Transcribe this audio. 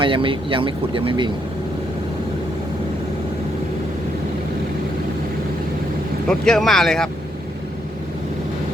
ยังไม่ขุดยังไม่วิ่ง รถเยอะมากเลยครับ